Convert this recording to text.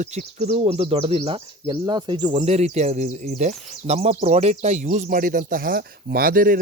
ಚಿಕ್ಕದು ಒಂದು ದೊಡ್ಡದಿಲ್ಲ, ಎಲ್ಲ ಸೈಜು ಒಂದೇ ರೀತಿಯಾಗಿ ಇದೆ. ನಮ್ಮ ಪ್ರಾಡಕ್ಟ್ನ ಯೂಸ್ ಮಾಡಿದಂತಹ ಮಾದರಿ.